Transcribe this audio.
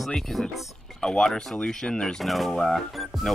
Because it's a water solution, there's no